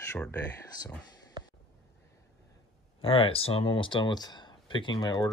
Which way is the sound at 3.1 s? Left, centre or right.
Left.